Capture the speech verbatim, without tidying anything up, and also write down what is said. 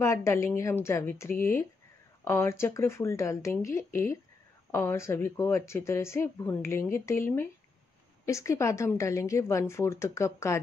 बाद डालेंगे हम जावित्री एक और चक्रफूल डाल देंगे एक और सभी को अच्छी तरह से भून लेंगे तेल में। इसके बाद हम डालेंगे one fourth cup काजू।